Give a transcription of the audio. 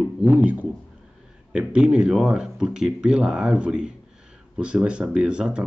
Único é bem melhor, porque pela árvore você vai saber exatamente.